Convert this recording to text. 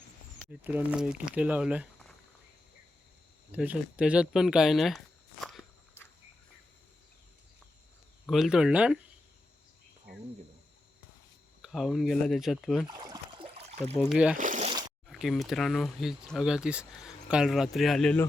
मित्रांनो, एक इथे लावलाय, त्याच्यात पण काय नाही. गोल तोडला. खाऊन गेला. खाऊन गेला त्याच्यात पण. तर बघूया. बाकी मित्रांनो, ही जागा तीच काल रात्री आलेलो.